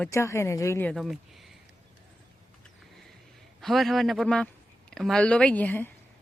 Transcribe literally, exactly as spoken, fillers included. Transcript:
મજા હે ને, જોઈ લ્યો તમે. હવાર હવારના પરમાં માલ દોવાઈ ગયા હે.